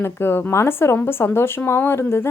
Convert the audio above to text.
எனக்கு மனசு ரொம்ப சந்தோஷமாகவும் இருந்தது.